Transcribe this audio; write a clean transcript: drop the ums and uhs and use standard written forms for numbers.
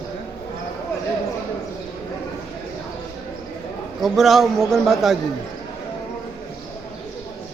Kabrau Mughal Mataji.